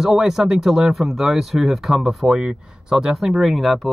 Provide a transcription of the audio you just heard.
There's always something to learn from those who have come before you, so I'll definitely be reading that book.